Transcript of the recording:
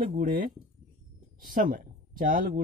गुणे समय, चाल गुणे।